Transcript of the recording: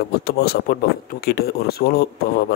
மொத்தமாக support puff தூக்கிட்டு ஒரு சோலோ பர்ஃபார்மர்.